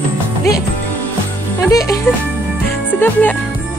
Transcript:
Dek, adek, sedap nggak?